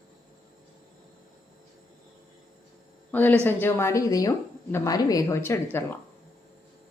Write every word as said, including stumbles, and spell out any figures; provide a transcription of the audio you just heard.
முதல்ல செஞ்ச மாதிரி இதையும் இந்த மாதிரி வேக வச்சு எடுத்துடலாம்.